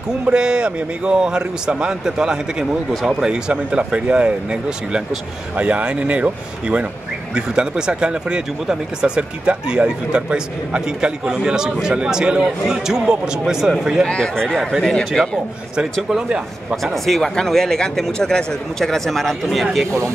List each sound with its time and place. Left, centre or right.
0.3 s speech: centre
2.9 s speech: centre
3.3 s speech: centre
14.0 s speech: centre
15.7 s speech: centre
16.8 s speech: centre